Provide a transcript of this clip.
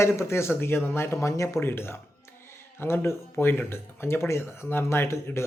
കാര്യം പ്രത്യേകം ശ്രദ്ധിക്കുക, നന്നായിട്ട് മഞ്ഞപ്പൊടി ഇടുക. അങ്ങനൊരു പോയിന്റുണ്ട്. മഞ്ഞപ്പൊടി നന്നായിട്ട് ഇടുക.